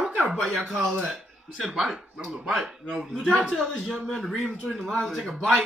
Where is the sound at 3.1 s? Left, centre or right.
Centre.